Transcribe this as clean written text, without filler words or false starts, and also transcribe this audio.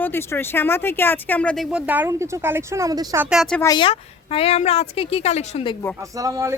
স্টোরে শ্যামা থেকে আজকে আমরা দেখব দারুণ কিছু কালেকশন। আমাদের সাথে আছে ভাইয়া। ভাইয়া, আমরা আজকে কি কালেকশন দেখব? আসসালামু।